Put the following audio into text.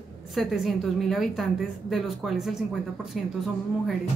700.000 habitantes, de los cuales el 50% somos mujeres.